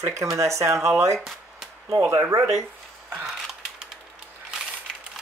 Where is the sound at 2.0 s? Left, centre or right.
Right.